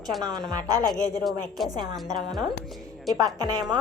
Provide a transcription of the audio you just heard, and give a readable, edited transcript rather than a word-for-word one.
కూర్చున్నాం అనమాట. Luggage room ఎక్కేసాము అందరమును. ఈ పక్కనేమో.